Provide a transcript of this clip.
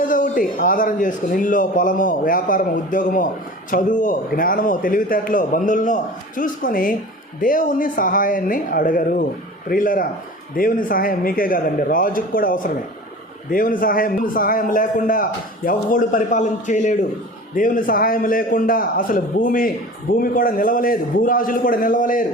ఏదో ఒకటి ఆధారం చేసుకుని, ఇల్లు, పొలమో, వ్యాపారమో, ఉద్యోగమో, చదువో, జ్ఞానమో, తెలివితేటలో, బంధువులనో చూసుకొని దేవుని సహాయాన్ని అడగరు. ప్రియులరా, దేవుని సహాయం మీకే కాదండి, రాజుకు కూడా అవసరమే. దేవుని సహాయం లేకుండా ఎవ్వడు పరిపాలన చేయలేడు. దేవుని సహాయం లేకుండా అసలు భూమి కూడా నిలవలేదు, భూరాజులు కూడా నిలవలేరు.